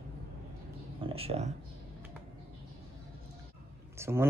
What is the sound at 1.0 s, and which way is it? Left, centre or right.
Speech, right.